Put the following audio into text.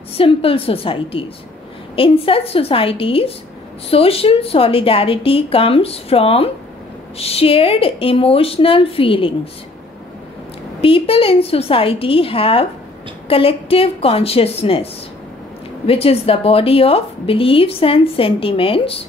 Simple societies. In such societies, social solidarity comes from shared emotional feelings. People in society have collective consciousness, which is the body of beliefs and sentiments.